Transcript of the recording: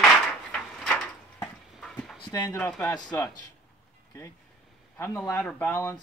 Stand it up as such. Okay? Having the ladder balance.